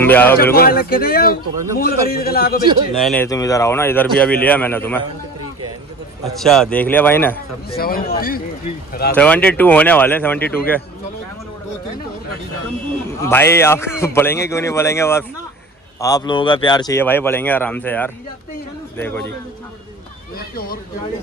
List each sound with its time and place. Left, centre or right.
0.0 s speech: centre
0.6 s a man's voice: left
3.0 s speech: centre
6.2 s speech: centre
7.7 s a man's voice: left
9.1 s speech: centre
13.1 s a man's voice: centre
20.3 s a man's voice: left